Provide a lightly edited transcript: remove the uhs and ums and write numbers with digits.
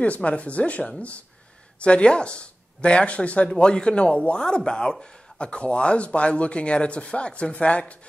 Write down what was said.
Metaphysicians said yes. They actually said, well, you can know a lot about a cause by looking at its effects. In fact,